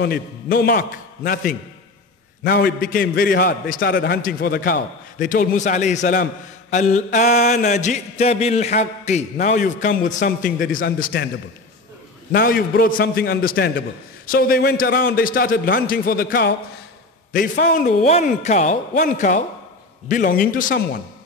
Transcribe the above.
On it, no mark, nothing. Now it became very hard. They started hunting for the cow. They told Musa alayhi salam, Al-ana ji'ta bil haqqi. Now you've come with something that is understandable. Now you've brought something understandable. So they went around, they started hunting for the cow. They found one cow belonging to someone.